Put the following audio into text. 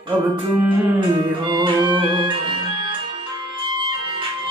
अब तुम ही हो।